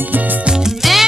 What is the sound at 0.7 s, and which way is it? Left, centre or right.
Music, centre.